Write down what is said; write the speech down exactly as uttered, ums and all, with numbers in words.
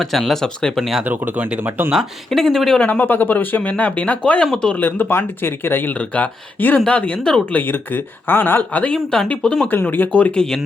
சேனலை சப்ஸ்கிரைப் பண்ணி ஆதரவு கொடுக்க வேண்டியது மட்டும்தான். இன்னைக்கு இந்த வீடியோவில் நம்ம பார்க்க போகிற விஷயம் என்ன அப்படின்னா, கோயம்புத்தூர்ல இருந்து பாண்டிச்சேரிக்கு ரயில் இருக்கா? இருந்தால் அது எந்த ரூட்டில் இருக்குது? ஆனால் அதையும் தாண்டி பொதுமக்களினுடைய கோரிக்கை என்ன?